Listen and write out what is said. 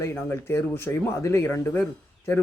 நாங்கள் தேர்வு செய்வோம். அதில் 2 பேர் தேர்வு.